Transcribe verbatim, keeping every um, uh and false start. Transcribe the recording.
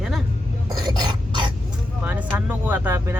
है ना? पाणी सांड नको आता बिना.